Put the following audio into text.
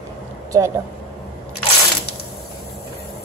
चलो।